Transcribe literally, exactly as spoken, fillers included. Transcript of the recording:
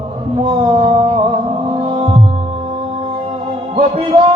গোপীগণ।